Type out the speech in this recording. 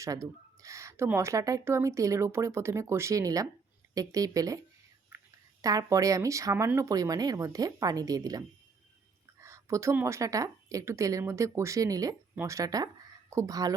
সুস্বাদু। তো মশলাটা একটু আমি তেলের ওপরে প্রথমে কষিয়ে নিলাম, দেখতেই পেলে। তারপরে আমি সামান্য পরিমাণে এর মধ্যে পানি দিয়ে দিলাম। প্রথম মশলাটা একটু তেলের মধ্যে কষিয়ে নিলে মশলাটা খুব ভালো।